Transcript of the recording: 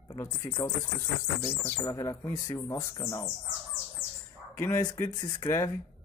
Para notificar outras pessoas também, para que ela venha conhecer o nosso canal. Quem não é inscrito, se inscreve.